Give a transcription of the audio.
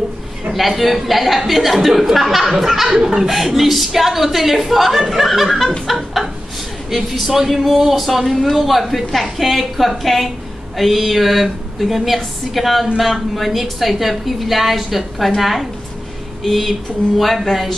La lapine à deux pattes, les chicanes au téléphone. Et puis son humour un peu taquin, coquin. Et merci grandement, Monique, ça a été un privilège de te connaître. Et pour moi, ben,